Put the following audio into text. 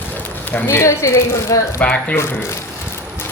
നീ ശരിയാക്കി കൊടുക്കാം. ബാക്കിലോട്ട്.